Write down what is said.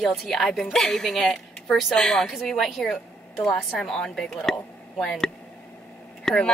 BLT. I've been craving it for so long because we went here the last time on Big Little when her.